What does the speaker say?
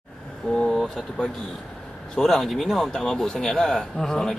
Pukul 1 pagi. Seorang je minum, tak mabuk sangat lah. Seorang lagi.